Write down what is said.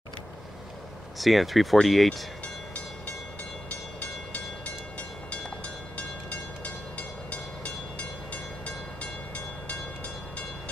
CN 348.